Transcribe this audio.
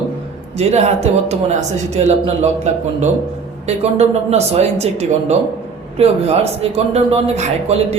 যেটা হাতে বর্তমানে আছে সেটি হলো আপনার lock love condom. এই কন্ডমটা আপনার 6 ইঞ্চি একটি কন্ডম। প্রিয় ভিউয়ার্স, এই কন্ডমটা অনেক হাই কোয়ালিটি।